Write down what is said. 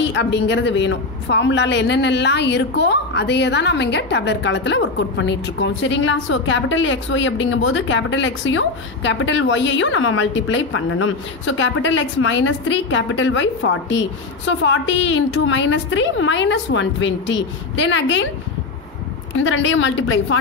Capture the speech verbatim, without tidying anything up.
அப்படிங்கிறது வேணும். ஃபார்முலாவில் என்னென்னலாம் இருக்கோ அதையே தான் நம்ம இங்கே டேப்லர் காலத்தில் ஒர்க் அவுட் பண்ணிட்டு இருக்கோம், சரிங்களா? So capital X Y அப்படிங்கும்போது கேபிட்டல் எக்ஸையும் கேபிட்டல் ஒய்யையும் நம்ம மல்டிப்ளை பண்ணணும். So capital X minus three, capital Y forty. So forty into minus three minus one twenty. Then again இந்த ரெண்டையும் மல்டிப்ளை.